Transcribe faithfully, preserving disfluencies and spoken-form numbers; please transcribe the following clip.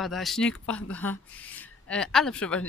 Pada, śnieg pada, ale przeważnie.